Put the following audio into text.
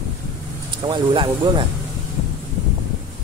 Xong lại lùi lại một bước này.